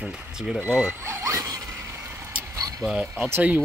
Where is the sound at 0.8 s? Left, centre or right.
Right.